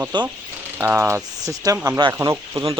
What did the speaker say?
মতো সিস্টেম আমরা এখনও পর্যন্ত।